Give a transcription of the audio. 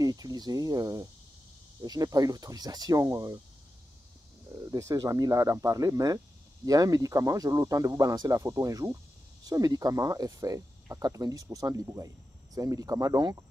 Utilisé, je n'ai pas eu l'autorisation de ces amis-là d'en parler, mais il y a un médicament, j'aurai le temps de vous balancer la photo un jour. Ce médicament est fait à 90% de l'ibogaïne. C'est un médicament donc